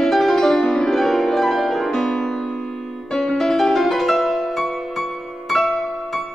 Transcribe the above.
(no speech)